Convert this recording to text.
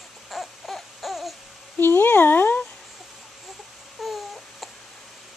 Yeah.